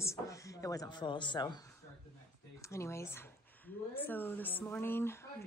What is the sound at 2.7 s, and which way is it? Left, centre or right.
Speech, left.